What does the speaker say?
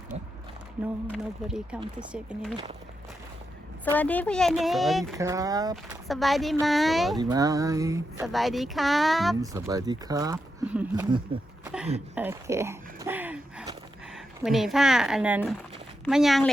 No, nobody come to check anyway. สวัสดีผู้ใหญ่นิ สวัสดี ก ครับ สบายดีไหม สบายดีไหม สบายดีครับ อืมสบายดีครับ โอเควันนี้พาอันนั้นมาย่าง